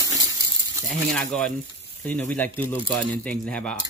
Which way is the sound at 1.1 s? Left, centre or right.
Centre.